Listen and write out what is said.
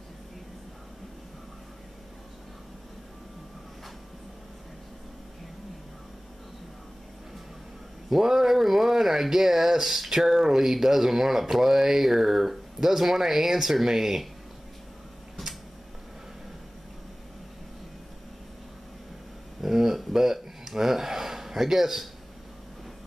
Well, everyone, I guess Charlie doesn't want to play or doesn't want to answer me. But I guess.